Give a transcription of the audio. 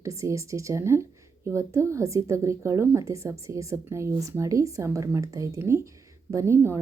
To CST channel. ಇವತ್ತು ಹಸಿ ತೊಗರಿಕಾಳು ಮತ್ತು ಸಬ್ಸಿಗೆ ಸೊಪ್ಪನ್ನ ಯೂಸ್ ಮಾಡಿ ಸಾಂಬಾರು ಮಾಡ್ತಾಯಿದ್ದೀನಿ. ಬನ್ನಿ.